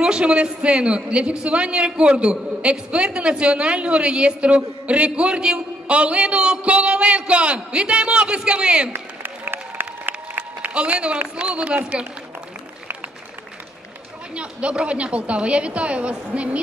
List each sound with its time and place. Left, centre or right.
0.0 s a man's voice: centre
8.9 s applause: right
10.3 s applause: right
11.3 s a man's voice: right
14.3 s a man's voice: right